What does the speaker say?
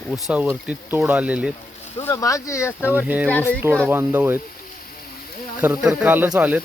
ऊसावरती तोड आलेले आहेत आणि हे ऊस तोड बांधव आहेत. खरं तर कालच आलेत.